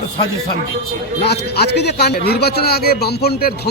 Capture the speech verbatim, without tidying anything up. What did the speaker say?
Suggestion দিচ্ছি। না, আজকে- আজকে যে কাণ্ড, নির্বাচনের আগে বামফ্রন্টের।